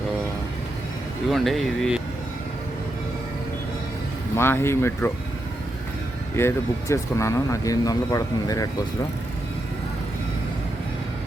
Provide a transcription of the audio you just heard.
So ఇదిగోండి, ఇది Mahi metro. ఇదైతే బుక్ చేసుకున్నాను. నాకు 800 పడుతుంది రెడ్ బస్సులో.